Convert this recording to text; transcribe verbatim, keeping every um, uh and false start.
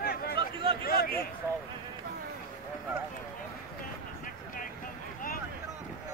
Lucky, lucky, lucky.